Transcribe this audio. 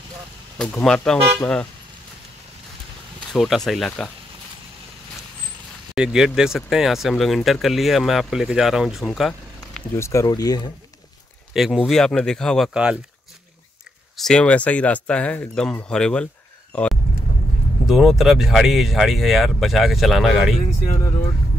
और घुमाता हूँ अपना छोटा सा इलाका। ये गेट देख सकते हैं, यहाँ से हम लोग इंटर कर लिए। मैं आपको लेके जा रहा हूँ झुमका, जो इसका रोड ये है। एक मूवी आपने देखा होगा काल, सेम वैसा ही रास्ता है, एकदम हॉरेबल। और दोनों तरफ झाड़ी ही झाड़ी है यार, बचा के चलाना गाड़ी। रोड।